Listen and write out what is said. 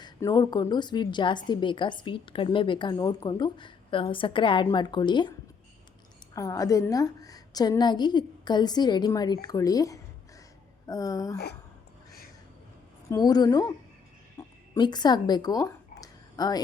ನೋಡಿಕೊಂಡು, ಸ್ವೀಟ್ ಜಾಸ್ತಿ ಬೇಕಾ, ಸ್ವೀಟ್ ಕಡಿಮೆ ಬೇಕಾ ನೋಡಿಕೊಂಡು ಸಕ್ಕರೆ ಆ್ಯಡ್ ಮಾಡ್ಕೊಳ್ಳಿ. ಅದನ್ನು ಚೆನ್ನಾಗಿ ಕಲಸಿ ರೆಡಿ ಮಾಡಿ ಇಟ್ಕೊಳ್ಳಿ. ಮೂರೂ ಮಿಕ್ಸ್ ಆಗಬೇಕು.